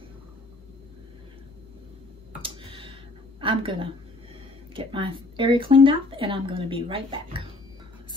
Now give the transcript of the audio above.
I'm gonna get my area cleaned up and I'm gonna be right back.